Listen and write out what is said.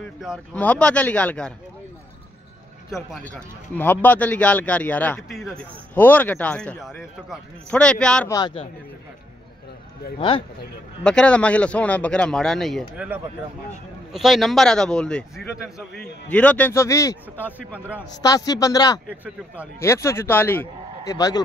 محبت والی گل کر۔ چل پنج گھٹ۔ محبت والی گل کر یارا۔ اک 30 دا دے۔ ہور گھٹا چا۔ یار، اس توں گھٹ نہیں۔ تھوڑے پیار پا چا۔ ہیں؟ بکرا تاں ماشاءاللہ سوہنا، بکرا ماڑا نہیں ہے۔ ویلا بکرا ماشاءاللہ۔ استاد نمبر آودا بول دے۔ 0320۔ 0320۔ 8715۔ 8715۔ 144۔ 144۔ ایہہ بھائی کول۔